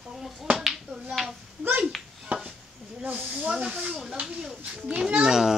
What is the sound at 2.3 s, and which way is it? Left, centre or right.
Chopping, right.